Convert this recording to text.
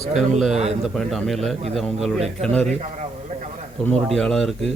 ஸ்கேனில் எந்த பாயிண்ட்டும் அமையலை. இது அவங்களுடைய கிணறு. 90 அடி ஆழம் இருக்குது.